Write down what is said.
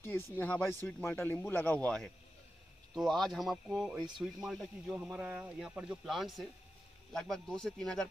कि इसमें हाँ भाई स्वीट माल्टा नींबू लगा हुआ है। तो आज हम आपको इस स्वीट माल्टा की जो हमारा यहाँ पर जो प्लांट्स है, लगभग 2 से 3 हज़ार।